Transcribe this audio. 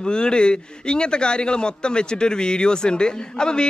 വീട്, ഇങ്ങനത്തെ കാര്യങ്ങൾ മൊത്തം വെച്ചിട്ടൊരു വീഡിയോസ് ഉണ്ട്. അപ്പോൾ.